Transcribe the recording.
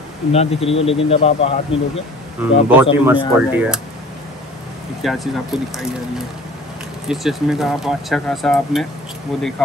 ना दिख रही हो, लेकिन जब आप हाथ में लोगे तो आपको समझ में बहुत ही मस्त क्वालिटी आ जाएगा है। कि क्या चीज़ आपको दिखाई जा रही है। इस चश्मे का आप अच्छा खासा आपने वो देखा।